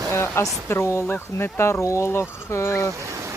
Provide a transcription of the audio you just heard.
Астролог, не таролог.